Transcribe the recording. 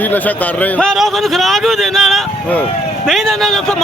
نشہ کر رہے ہو؟ فیر اوہ تینوں خوراک وی دینا نا۔ ہاں۔ نہیں دینا۔